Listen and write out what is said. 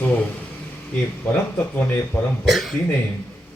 તો એ પરમ તત્વને, પરમ ભક્તિને.